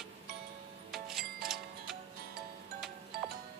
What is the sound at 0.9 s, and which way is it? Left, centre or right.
Music, centre.